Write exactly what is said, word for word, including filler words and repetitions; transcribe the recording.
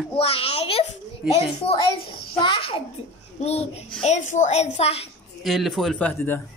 وعارف إيه تاني؟ فوق الفهد مين؟ إيه فوق الفهد؟ إيه اللي فوق الفهد ده؟